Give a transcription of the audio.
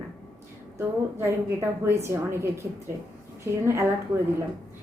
তো যাই হোক, এটা হয়েছে অনেকের ক্ষেত্রে, সেই জন্য অ্যালার্ট করে দিলাম।